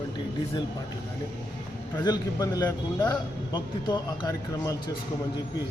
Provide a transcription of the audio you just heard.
Diesel పాటలు కానీ ప్రజలకు ఇబ్బంది లేకుండా భక్తితో ఆ కార్యక్రమాలు చేసుకోమని చెప్పి.